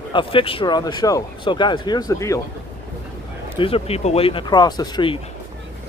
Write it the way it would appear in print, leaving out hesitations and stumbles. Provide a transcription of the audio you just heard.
A fixture on the show. So guys, here's the deal. These are people waiting across the street.